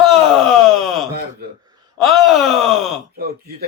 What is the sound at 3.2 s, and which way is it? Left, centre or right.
Speech, right.